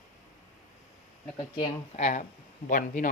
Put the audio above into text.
แล้วก็แกงบอนพี่น้อง